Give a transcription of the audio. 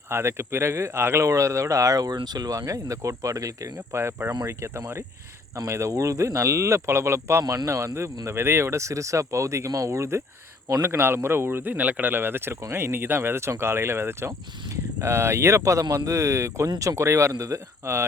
அதுக்கு பிறகு அகல உழுறதை விட ஆழ உழுன்னு சொல்லுவாங்க. இந்த கோட்பாடுகளுக்கு இருங்க பழமொழிக்கு ஏற்ற மாதிரி நம்ம இதை உழுது நல்ல பளபளப்பாக மண்ணை வந்து இந்த விதையை விட சிறுசாக பௌதிகமாக உழுது 1க்கு 4 முறை உழுது நிலக்கடலை விதைச்சிருக்கோங்க. இன்றைக்கி தான் விதைச்சோம், காலையில் விதைச்சோம். ஈரப்பதம் வந்து கொஞ்சம் குறைவாக இருந்தது.